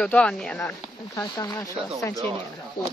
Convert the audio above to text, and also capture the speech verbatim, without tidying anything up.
有多少年了？他刚刚说三千年了。